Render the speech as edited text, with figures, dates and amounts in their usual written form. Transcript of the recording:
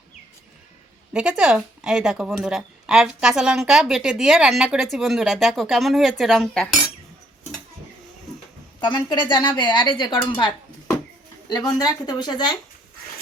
দেখেছো? এই দেখো বন্ধুরা, আর কাঁচা লঙ্কা বেটে দিয়ে রান্না করেছি বন্ধুরা। দেখো কেমন হয়েছে রংটা, কমেন্ট করে জানাবে। আর এই যে গরম ভাত, তাহলে বন্ধুরা খেতে বসে যায়।